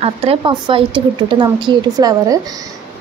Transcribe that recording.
അത്രയും പഫായിട്ട് കിട്ടിയിട്ട് നമുക്ക് ഈ ഒരു ഫ്ലവർ.